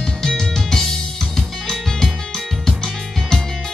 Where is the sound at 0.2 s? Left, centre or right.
Centre.